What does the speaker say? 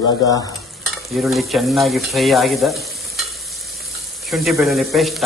ಇವಾಗ ಈರುಳ್ಳಿ ಚೆನ್ನಾಗಿ ಫ್ರೈ ಆಗಿದೆ. ಶುಂಠಿ ಬೆಳ್ಳುಳ್ಳಿ ಪೇಸ್ಟ್.